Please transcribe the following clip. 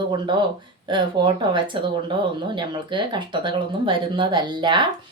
കൊണ്ടോ ഫോട്ടോ വെച്ചത് കൊണ്ടോ ഒന്നും നമ്മൾക്ക് കഷ്ടതകളൊന്നും വരുന്നതല്ല.